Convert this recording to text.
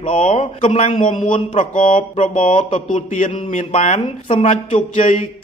ល្អ កម្លាំងមាំមួន ប្រកបរបរទទួលទានមានបាន សម្រាប់ជោគជ័យ។